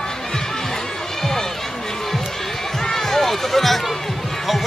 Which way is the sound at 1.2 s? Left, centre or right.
Centre.